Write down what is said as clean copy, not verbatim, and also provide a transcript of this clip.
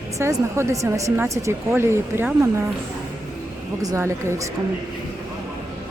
Це знаходиться на 17-й колії прямо на вокзалі київському.